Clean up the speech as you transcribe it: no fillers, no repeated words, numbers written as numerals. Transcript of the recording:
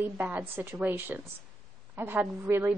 Bad situations. I've had really